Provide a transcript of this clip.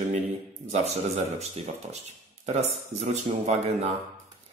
Mieli zawsze rezerwę przy tej wartości. Teraz zwróćmy uwagę na